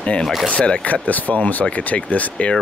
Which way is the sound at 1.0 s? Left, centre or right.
Left.